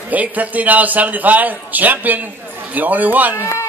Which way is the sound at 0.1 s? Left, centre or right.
Right.